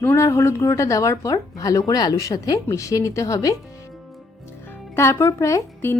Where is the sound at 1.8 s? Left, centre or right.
Left.